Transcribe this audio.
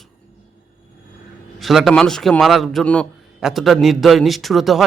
শালা একটা মানুষকে মারার জন্য এতটা নির্দয় নিষ্ঠুর হতে হয়?